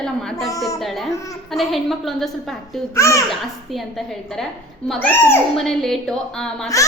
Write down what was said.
ಎಲ್ಲ ಮಾತಾಡ್ತಿರ್ತಾಳೆ. ಅಂದರೆ ಹೆಣ್ಮಕ್ಳು ಅಂದರೆ ಸ್ವಲ್ಪ ಆ್ಯಕ್ಟಿವ್ ತುಂಬ ಜಾಸ್ತಿ ಅಂತ ಹೇಳ್ತಾರೆ. ಮಗ ತುಂಬಾ ಲೇಟು ಮಾತಾಡ.